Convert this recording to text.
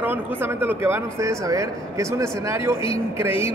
Justamente lo que van ustedes a ver, que es un escenario increíble.